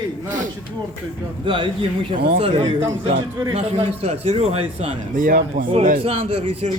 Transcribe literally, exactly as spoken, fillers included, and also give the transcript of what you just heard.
На четвертый, пятый. Да, иди, мы сейчас Окей. Там за четверых одна- Наши места, Серега и Саня. Я понял. Александр и Сергей.